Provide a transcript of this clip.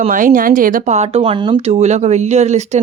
ഞാൻ ചെയ്ത പാർട്ട് 1ഉം 2ലും ഒക്കെ വലിയൊരു ലിസ്റ്റ്.